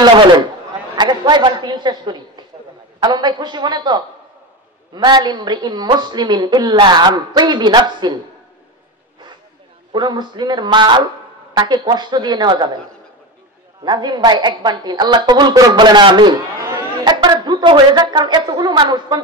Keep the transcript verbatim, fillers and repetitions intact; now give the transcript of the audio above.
বলেন। আগে ছয় বান্টিল শেষ করি। আলম ভাই খুশি মনে তো? মাল ইমরিইন মুসলিমিন ইল্লা আন তাইবি নাফসিন, কোন মুসলিমের মাল তাকে কষ্ট দিয়ে নেওয়া যাবে না। নাজিম ভাই এক বান্টিল, আল্লাহ কবুল করুক, বলেন আমিন। একবারে দ্রুত হয়ে যাক, কারণ এতগুলো মানুষ।